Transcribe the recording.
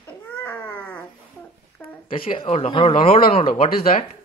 Kashika, hold on, hold on, hold on, hold on. What is that?